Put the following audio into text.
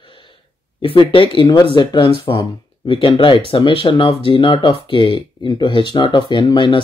If we take inverse Z transform, we can write summation of G naught of k into H naught of n minus